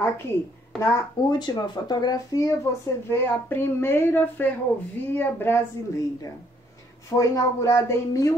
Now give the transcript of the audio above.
Aqui, na última fotografia, você vê a primeira ferrovia brasileira. Foi inaugurada em